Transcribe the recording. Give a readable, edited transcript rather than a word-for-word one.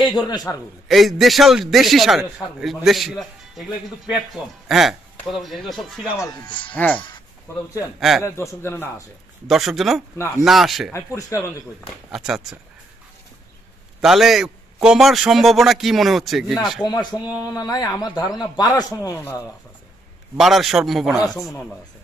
এই ধরনের ষাঁড় গরু, এই দেশাল দেশি সার, দেশি। এগুলা কিন্তু পেট কম। হ্যাঁ, কথা বলছেন, এগুলো সব শিলামাল কিন্তু। হ্যাঁ, কথা বলছেন, হ্যাঁ। তাহলে দর্শক যেন না আসে, দর্শক যেন না আসে, আমি পরিষ্কার ভাবে কই দিই। আচ্ছা আচ্ছা, তাহলে কমার সম্ভাবনা কি মনে হচ্ছে? না, কমার সম্ভাবনা নাই, আমার ধারণা বাড়ার সম্ভাবনা আছে। বাড়ার সম্ভাবনা আছে।